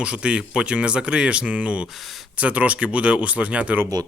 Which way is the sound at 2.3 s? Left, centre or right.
Right.